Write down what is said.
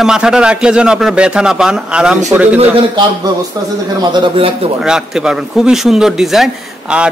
মাথাটা রাখলে যেন আপনারা ব্যথা না পান, আরাম করে কিন্তু এখানে কার্ভ ব্যবস্থা আছে যেখানে মাথাটা আপনি রাখতে পারবেন। খুবই সুন্দর ডিজাইন। আর